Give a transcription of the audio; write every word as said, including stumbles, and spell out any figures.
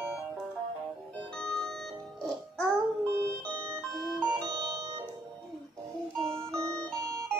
E O.